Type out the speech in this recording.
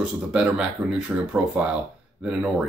With a better macronutrient profile than an Oreo.